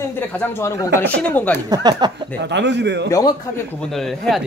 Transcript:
선생님들의 가장 좋아하는 공간은 쉬는 공간입니다. 네. 아, 나눠지네요. 명확하게 구분을 해야 돼요.